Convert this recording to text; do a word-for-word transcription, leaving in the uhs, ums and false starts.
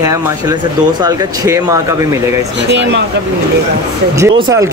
है माशाल्लाह से दो साल का, छः माह का भी मिलेगा इसमें। छः माह का भी मिलेगा। दो साल।